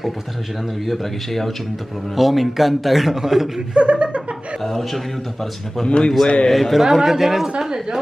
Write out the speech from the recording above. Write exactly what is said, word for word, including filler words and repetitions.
O estás rellenando el video para que llegue a ocho minutos por lo menos. Oh, me encanta grabar. A ocho minutos para si no puedes Muy bueno. Ey, pero ¿por qué tienes?